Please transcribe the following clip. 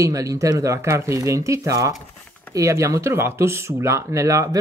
All'interno della carta d'identità e abbiamo trovato Sula nella